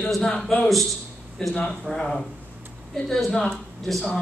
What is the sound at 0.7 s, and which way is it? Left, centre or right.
Speech, centre.